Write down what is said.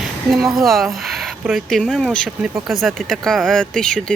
Не могла пройти мимо, щоб не показати така.